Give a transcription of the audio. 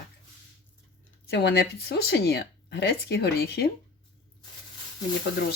Це у мене підсушені грецькі горіхи. Мені подружка.